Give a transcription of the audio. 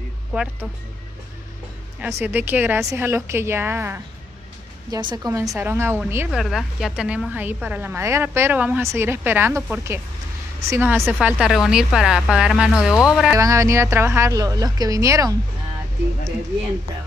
Cuarto. Así es de que gracias a los que ya se comenzaron a unir, ¿verdad? Ya tenemos ahí para la madera, pero vamos a seguir esperando porque si nos hace falta reunir para pagar mano de obra. Van a venir a trabajar los que vinieron. Ah, sí, qué bien.